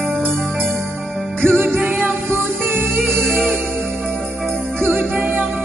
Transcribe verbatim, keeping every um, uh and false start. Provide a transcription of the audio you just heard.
Kuda yang putih, kuda yang.